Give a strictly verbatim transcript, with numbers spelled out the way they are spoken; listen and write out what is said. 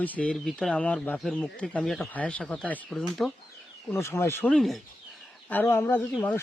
হয়েছে, এর ভিতরে আমার বাপের মুখ থেকে আমি একটা ফায়সা কথা আজ পর্যন্ত কোনো সময় শুনি নাই। আরও আমরা যদি মানুষ।